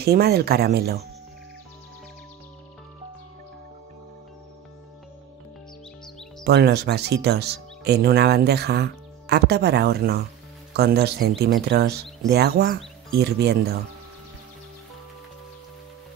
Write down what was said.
Encima del caramelo. Pon los vasitos en una bandeja apta para horno, con 2 centímetros de agua hirviendo.